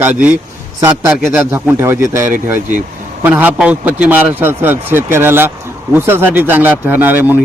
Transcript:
काळजी 7 तारखेच्या झाकून ठेवायची तयारी ठेवायची. पण हा पाऊस पश्चिम महाराष्ट्राचा शेतकऱ्याला ऊसासाठी चांगला ठरणार आहे म्हणून.